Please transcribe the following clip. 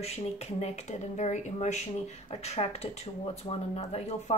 Emotionally connected and very emotionally attracted towards one another. You'll find